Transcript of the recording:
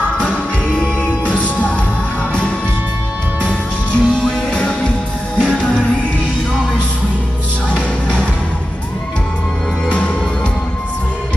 Underneath the stars, just you and me in the heat of a sweet summer night.